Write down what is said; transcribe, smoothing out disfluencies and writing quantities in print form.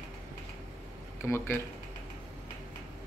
Ke Mekir.